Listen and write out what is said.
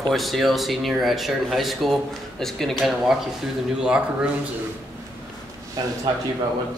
Porcillo, senior at Sheridan High School. Just going to kind of walk you through the new locker rooms and kind of talk to you about what